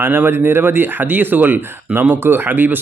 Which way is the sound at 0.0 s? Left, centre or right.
Right.